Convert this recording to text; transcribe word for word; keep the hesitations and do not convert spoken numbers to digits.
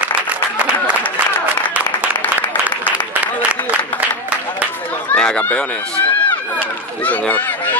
Venga, campeones. Sí, señor.